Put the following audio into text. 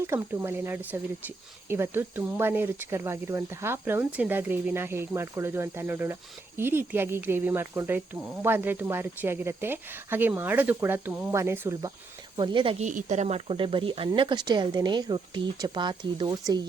Welcome to Malenadu Saviruchi. ಇವತ್ತು ತುಂಬಾ ರುಚಿಕರವಾಗಿರುವಂತಹ ಪ್ರೌನ್ಸಿಂದ ಗ್ರೇವಿನ ಹೇಗೆ ಮಾಡ್ಕೊಳ್ಳೋದು ಅಂತ ನೋಡೋಣ. ಈ ರೀತಿಯಾಗಿ ಗ್ರೇವಿ ಮಾಡಿಕೊಂಡ್ರೆ ತುಂಬ ಅಂದರೆ ತುಂಬ ರುಚಿಯಾಗಿರುತ್ತೆ. ಹಾಗೆ ಮಾಡೋದು ಕೂಡ ತುಂಬಾ ಸುಲಭ. ಮೊದಲನೇದಾಗಿ ಈ ಥರ ಮಾಡಿಕೊಂಡ್ರೆ ಬರೀ ಅನ್ನಕ್ಕಷ್ಟೇ ಅಲ್ಲದೆ ರೊಟ್ಟಿ, ಚಪಾತಿ, ದೋಸೆ.